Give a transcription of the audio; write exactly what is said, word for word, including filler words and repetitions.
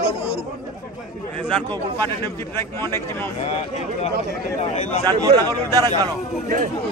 Mais Zarko, bul fàtte ne fit rek moo nekk ci moom. Zarko ragalul dara, Galo.